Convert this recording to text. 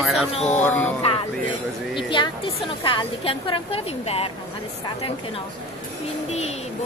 Magari al Sono forno, calde. Frio così. I piatti sono caldi, che ancora ancora d'inverno, ma d'estate anche no. Quindi boh.